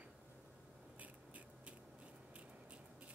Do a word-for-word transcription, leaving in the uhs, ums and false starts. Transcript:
(no speech)